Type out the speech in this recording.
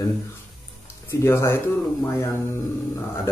Dan video saya itu lumayan ada.